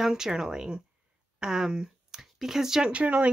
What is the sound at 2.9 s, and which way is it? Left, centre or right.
Speech, right.